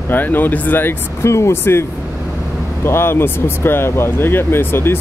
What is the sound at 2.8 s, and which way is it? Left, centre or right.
Speech, left.